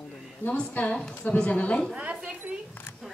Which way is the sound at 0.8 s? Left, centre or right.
Left.